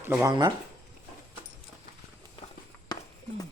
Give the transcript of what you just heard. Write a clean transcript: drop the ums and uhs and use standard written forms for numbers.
ระวังนะ